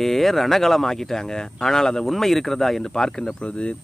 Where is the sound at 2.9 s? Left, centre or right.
Centre.